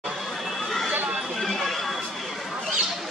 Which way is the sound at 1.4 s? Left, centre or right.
Centre.